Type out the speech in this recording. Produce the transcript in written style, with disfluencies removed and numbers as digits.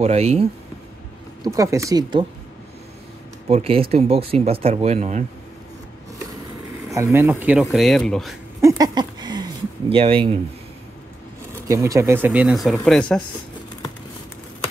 Por ahí tu cafecito, porque este unboxing va a estar bueno, ¿eh? Al menos quiero creerlo. Ya ven que muchas veces vienen sorpresas.